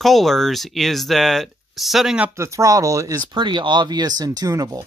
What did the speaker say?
Kohler's is that setting up the throttle is pretty obvious and tunable.